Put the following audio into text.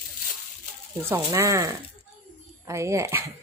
หรือสองหน้า อะไรเนี่ย